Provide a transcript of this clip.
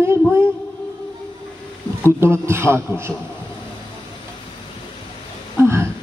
ভয়ে। কুন্তলা, থাক ওসব। আহ।